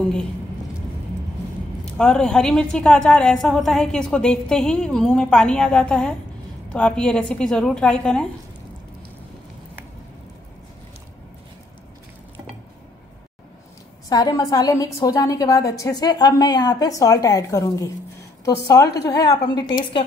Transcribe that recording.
दूंगी। और हरी मिर्ची का अचार ऐसा होता है कि इसको देखते ही मुंह में पानी आ जाता है, तो आप ये रेसिपी ज़रूर ट्राई करें। सारे मसाले मिक्स हो जाने के बाद अच्छे से अब मैं यहाँ पे सॉल्ट ऐड करूँगी। तो सॉल्ट जो है आप अपने टेस्ट के।